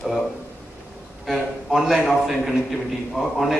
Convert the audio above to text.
Online offline connectivity, or online.